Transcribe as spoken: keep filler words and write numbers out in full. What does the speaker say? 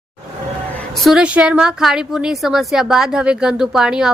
સુરત શહેરમાં ખાડીપુરની સમસ્યા બાદ હવે ગંદુ પાણી.